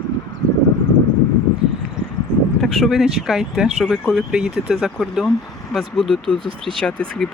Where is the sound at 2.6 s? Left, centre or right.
Centre.